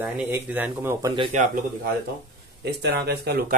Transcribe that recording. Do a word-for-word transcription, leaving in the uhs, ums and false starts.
एक डिजाइन को मैं ओपन करके आप लोग को दिखा देता हूँ। इस तरह का इसका लुक।